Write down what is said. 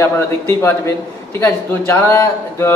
আপনারা দেখতেই পারবেন, ঠিক আছে। তো যারা